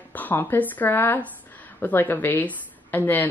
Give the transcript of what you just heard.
Pampas grass with like a vase, and then